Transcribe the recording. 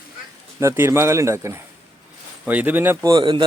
എന്നാ തിരുമാകല്ല് ഉണ്ടാക്കണേ. അപ്പോൾ ഇത് പിന്നെ ഇപ്പോൾ എന്താ.